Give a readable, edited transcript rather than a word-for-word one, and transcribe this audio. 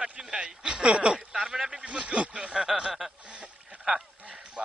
নাই, তার মানে আপনি বিপদগ্রস্ত।